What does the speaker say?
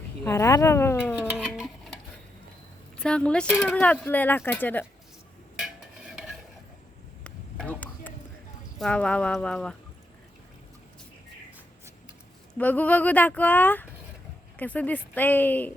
अरा, चांगलं शिजत घातलंय लाखाच्या. वा वा वा वा वा. बघू बघू, दाखवा कसं दिसतंय.